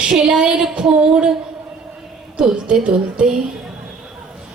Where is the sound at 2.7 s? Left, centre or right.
Centre.